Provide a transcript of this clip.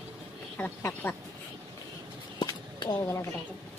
চাওক, চাওক, চাওক। এই।